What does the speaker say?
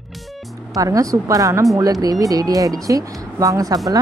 பாருங்கள், சூப்பரான மூளை கிரேவி ரெடி ஆகிடுச்சு. வாங்க சாப்பிட்லாம்.